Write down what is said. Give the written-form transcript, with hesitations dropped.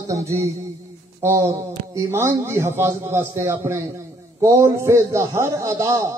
تمجید اور ایمان دی حفاظت واسطے اپنے قول فعل دا ہر ادا۔